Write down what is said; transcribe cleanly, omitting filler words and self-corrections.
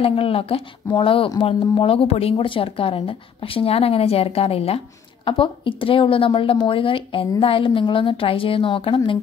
സ്ഥലങ്ങളിലൊക്കെ മുളക് പൊടിയും കൂടെ ചേർക്കാറുണ്ട്. പക്ഷെ ഞാനങ്ങനെ ചേർക്കാറില്ല. അപ്പോൾ ഇത്രയേ ഉള്ളൂ നമ്മളുടെ മോരുകറി. എന്തായാലും നിങ്ങളൊന്ന് ട്രൈ ചെയ്ത് നോക്കണം.